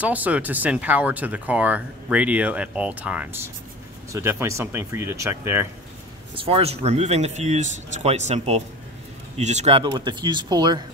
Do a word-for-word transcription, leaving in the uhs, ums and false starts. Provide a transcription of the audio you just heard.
It's also to send power to the car radio at all times. So definitely something for you to check there. As far as removing the fuse, it's quite simple. You just grab it with the fuse puller.